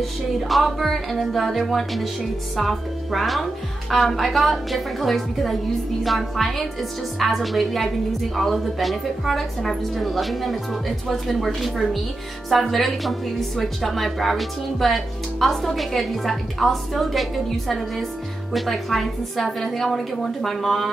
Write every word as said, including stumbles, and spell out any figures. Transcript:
Shade Auburn, and then the other one in the shade Soft Brown. Um, I got different colors because I use these on clients. It's just as of lately I've been using all of the Benefit products and I've just been loving them. It's, it's what's been working for me. So I've literally completely switched up my brow routine, but I'll still get good use out, I'll still get good use out of this with like clients and stuff, and I think I want to give one to my mom.